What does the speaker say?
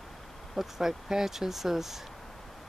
Looks like Patches is